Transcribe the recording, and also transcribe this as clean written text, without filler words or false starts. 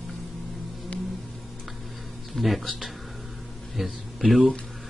Next is blue.